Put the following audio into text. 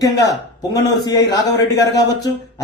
ముఖ్యంగా పుంగనూరు సిఐ రాఘవరెడ్డి గారు కావచ్చు,